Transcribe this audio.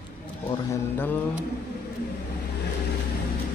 Power handle.